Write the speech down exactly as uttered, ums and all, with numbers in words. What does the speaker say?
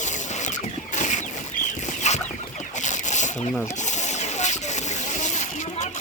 Anladım.